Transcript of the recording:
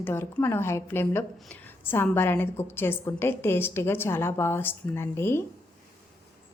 వరకు మనం హై ఫ్లేమ్లో సాంబార్ అనేది కుక్ చేసుకుంటే టేస్టీగా చాలా బాగా వస్తుందండి.